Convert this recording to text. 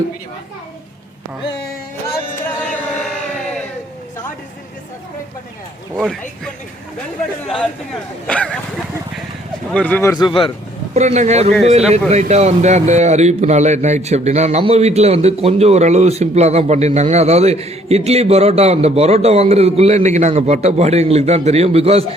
Super super super. அப்புறம் என்னங்க, ரொம்பவே லேட் நைட்டாக வந்த அந்த அறிவிப்புனால என்ன ஆயிடுச்சு அப்படின்னா, நம்ம வீட்டில் வந்து கொஞ்சம் ஓரளவு சிம்பிளாக தான் பண்ணியிருந்தாங்க. அதாவது இட்லி பரோட்டா. அந்த பரோட்டா வாங்குறதுக்குள்ளே இன்றைக்கி நாங்கள் பட்ட பாடு எங்களுக்கு தான் தெரியும். Because